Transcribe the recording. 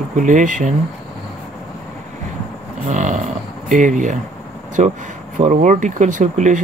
Circulation area. So for vertical circulation.